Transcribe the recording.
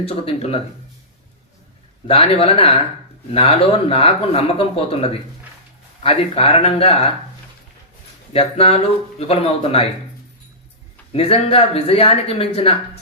తింటున్నది. దాని వలన నాలో నాకు నమ్మకం పోతున్నది. అది కారణంగా యత్నాలు విఫలమవుతున్నాయి. నిజంగా విజయానికి మించిన.